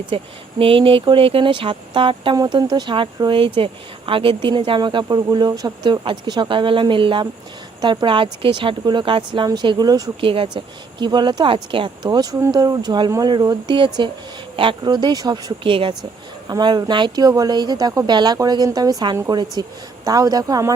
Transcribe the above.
নেই নেই করে এখানে 7টা 8টা মতন তো শার্ট রয়েছে। আগের দিনে জামা কাপড়গুলো সব তো আজকে সকালবেলা মেললাম, তারপর আজকে শার্টগুলো কাচলাম, সেগুলোও শুকিয়ে গেছে। কি বলো তো, আজকে এত সুন্দর ঝলমলে রোদ দিয়েছে, এক রোদেই সব শুকিয়ে গেছে। আমার নাইটিও বলো, এই যে দেখো বেলা করে কিন্তু আমি স্নান করেছি, তাও দেখো আমার।